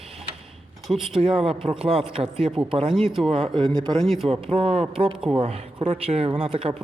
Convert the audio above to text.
Тут стояла прокладка типу паранітова, не паранітова, пробкова. Коротше, вона така.